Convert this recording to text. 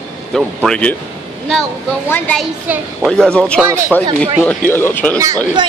Don't break it. No, the one that you said. Why are you guys all trying to fight me? Why are you guys all trying to fight me?